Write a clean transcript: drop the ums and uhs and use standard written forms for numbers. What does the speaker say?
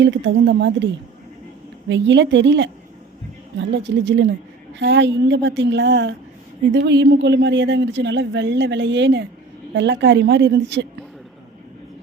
வெயிலுக்கு தகுந்த மாதிரி வெயிலே தெரியல, நல்லா ஜில்லு ஜில்லுன்னு. இங்கே பார்த்தீங்களா, இதுவும் ஈமு கோழி மாதிரியே தான் இருந்துச்சு. நல்லா வெள்ளை வெள்ளையேன்னு வெள்ளைக்காரி மாதிரி இருந்துச்சு.